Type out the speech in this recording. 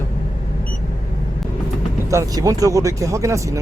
일단 기본적으로 이렇게 확인할 수 있는.